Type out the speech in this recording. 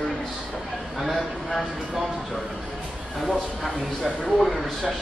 And they have a comparative advantage over you. And what's happening is that we're all in a recession.